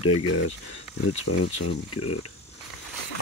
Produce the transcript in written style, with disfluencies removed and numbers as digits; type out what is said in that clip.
Day, guys. Let's find something good.